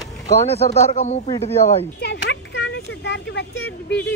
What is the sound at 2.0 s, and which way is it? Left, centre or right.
Speech, left.